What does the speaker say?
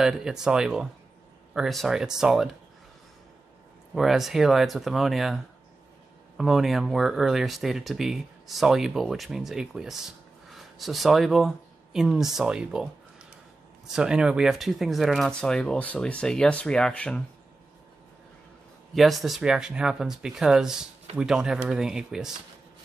It's soluble. Or sorry, it's solid. Whereas halides with ammonium were earlier stated to be soluble, which means aqueous. So soluble, insoluble. So anyway, we have two things that are not soluble, so we say yes, reaction. Yes, this reaction happens because we don't have everything aqueous.